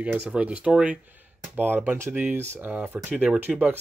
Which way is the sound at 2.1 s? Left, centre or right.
Right.